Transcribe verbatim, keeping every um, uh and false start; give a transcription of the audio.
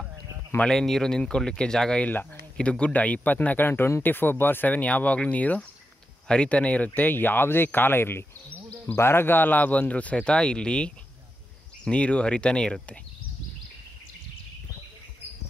ಮಳೆ ನೀರು ನಿಂತ್ಕೊಳ್ಳಿಕ್ಕೆ ಜಾಗ ಇಲ್ಲ. ಇದು ಗುಡ್ಡ, ಇಪ್ಪತ್ನಾಲ್ಕು twenty four bar seven ಯಾವಾಗಲೂ ನೀರು ಹರಿತಾನೆ ಇರುತ್ತೆ. ಯಾವುದೇ ಕಾಲ ಇರಲಿ, ಬರಗಾಲ ಬಂದರೂ ಸಹಿತ ಇಲ್ಲಿ ನೀರು ಹರಿತಾನೆ ಇರುತ್ತೆ.